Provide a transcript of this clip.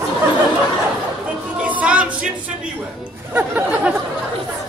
Dopóki sam się przebiłem.